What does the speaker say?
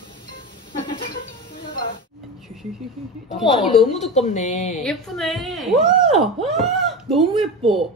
어머, 너무 두껍네. 예쁘네. 와, 너무 예뻐.